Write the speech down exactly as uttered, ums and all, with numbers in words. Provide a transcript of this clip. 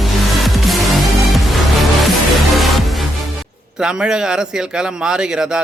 தமிழக அரசியல் களம் மாறுகிறதா?